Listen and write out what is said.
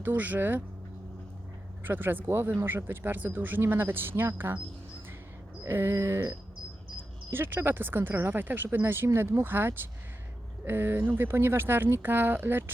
Duży, na przykład uraz głowy może być bardzo duży, nie ma nawet siniaka. I że trzeba to skontrolować, tak żeby na zimne dmuchać. No mówię, ponieważ ta arnika leczy.